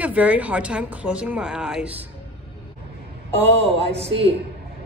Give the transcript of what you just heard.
A very hard time closing my eyes. Oh, I see.